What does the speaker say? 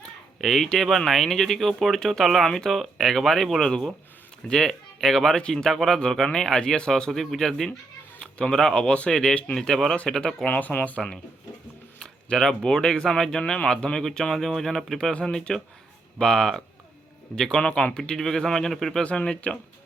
এইটে বা নাইনে যদি কেউ পড়ছো, তাহলে আমি তো একবারেই বলে দেবো যে একবারে চিন্তা করার দরকার নেই। আজকে সরস্বতী পূজার দিন তোমরা অবশ্যই রেস্ট নিতে পারো, সেটা তো কোনো সমস্যা নেই। যারা বোর্ড এক্সামের জন্য, মাধ্যমিক উচ্চ মাধ্যমিকের জন্য প্রিপারেশান নিচ্ছ বা যে কোনো কম্পিটিটিভ এক্সামের জন্য প্রিপারেশান নিচ্ছ।